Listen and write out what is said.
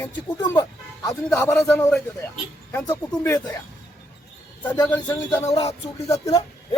यांची कुटुंब अजूनही 10-12 जनावर आहेत या, त्यांचं कुटुंब येतं या. संध्याकाळी सगळी जनावरं आत सोडली जातील. हे.